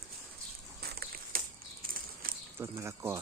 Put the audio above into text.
ต้นมะละกอ